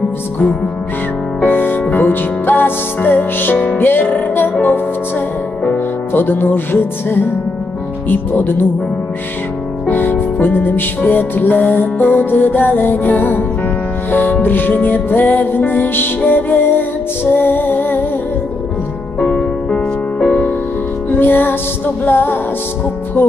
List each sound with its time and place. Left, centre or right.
1.4 s music: left
6.1 s music: left
9.8 s music: left
19.1 s music: centre
21.1 s music: left